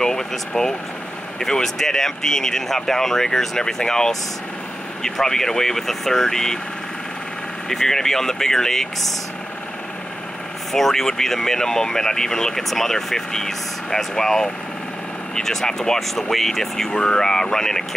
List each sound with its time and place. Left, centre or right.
0.0 s vehicle: centre
1.4 s speech: centre
7.7 s speech: centre
10.7 s speech: centre
16.9 s speech: centre